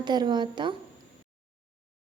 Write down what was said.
తర్వాత.